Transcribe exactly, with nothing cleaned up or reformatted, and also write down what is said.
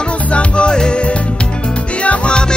Sango e.